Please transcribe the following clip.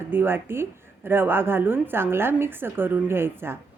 अर्धी वाटी रवा घालून चांगला मिक्स करून घ्यायचा.